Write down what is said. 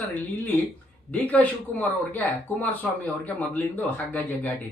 ಇಲ್ಲಿ ಡಿ.ಕೆ. ಶಿವಕುಮಾರ್ ಅವ್ರಿಗೆ, ಕುಮಾರಸ್ವಾಮಿ ಅವ್ರಿಗೆ ಮೊದಲಿಂದ ಹಗ್ಗ ಜಗ್ಗಾಟ.